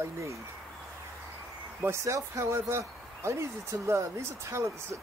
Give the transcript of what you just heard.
They need. Myself, however, I needed to learn. These are talents that